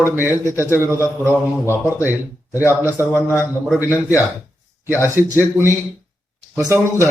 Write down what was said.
मिळेल ते त्याच्या विरोधात पुरावा म्हणून वापरता येईल. तरी आपल्या सर्वांना नम्र विनंती आहे की अशी जे कुणी फसवणूक झाली.